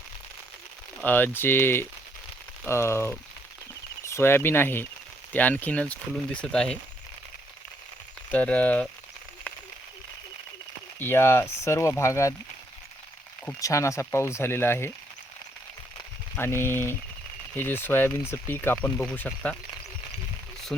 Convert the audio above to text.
जे सोयाबीन आहे ते आणखीनच फुलून दिसत आहे. तर या सर्व भागात खूप छान असा पाऊस झालेला आहे आणि हे जे सोयाबीनचं पीक आपण बघू शकता.